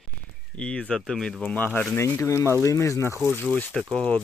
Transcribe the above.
І за тими двома гарненькими малими знаходжу ось такого.